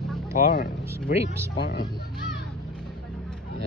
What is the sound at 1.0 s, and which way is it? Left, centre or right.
Speech, left.